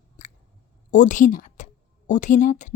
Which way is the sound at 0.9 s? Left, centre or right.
Left.